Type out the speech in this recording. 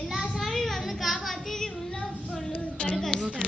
எல்லா சாமியும் வந்து காப்பாற்றி உள்ள கொண்டு படுக்க வச்சுட்டாங்க.